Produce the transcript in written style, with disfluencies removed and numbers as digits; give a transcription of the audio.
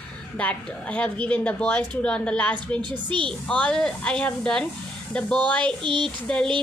That I have given the boy stood on the last bench. You see, all I have done, the boy, eat, the